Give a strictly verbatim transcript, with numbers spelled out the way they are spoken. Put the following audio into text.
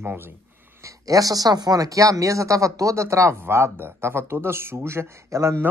Irmãozinho. Essa sanfona aqui, a mesa tava toda travada, tava toda suja, ela não